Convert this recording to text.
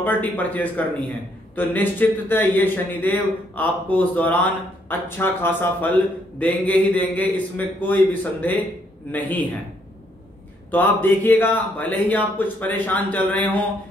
Property purchase करनी है, तो निश्चिततः ये शनिदेव आपको उस दौरान अच्छा खासा फल देंगे ही देंगे, इसमें कोई भी संदेह नहीं है। तो आप देखिएगा, भले ही आप कुछ परेशान चल रहे हो,